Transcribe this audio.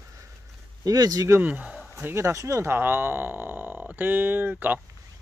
이게 지금 이게 다 수정 다 될까?